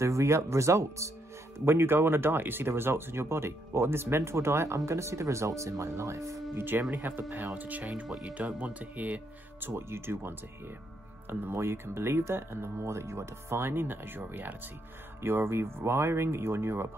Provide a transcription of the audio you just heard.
The results. When you go on a diet, you see the results in your body. Well, in this mental diet, I'm going to see the results in my life. You generally have the power to change what you don't want to hear to what you do want to hear. And the more you can believe that, and the more that you are defining that as your reality, you are rewiring your neural